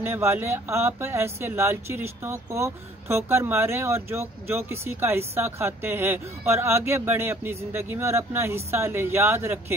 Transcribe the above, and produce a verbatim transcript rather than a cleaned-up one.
वाले, आप ऐसे लालची रिश्तों को ठोकर मारें और जो जो किसी का हिस्सा खाते हैं और आगे बढ़ें अपनी ज़िंदगी में और अपना हिस्सा लें। याद रखें।